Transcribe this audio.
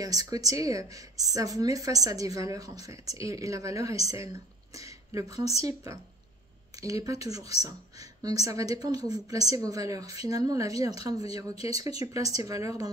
À ce côté, ça vous met face à des valeurs en fait. Et la valeur est saine. Le principe, il n'est pas toujours sain. Donc ça va dépendre où vous placez vos valeurs. Finalement, la vie est en train de vous dire, ok, est-ce que tu places tes valeurs dans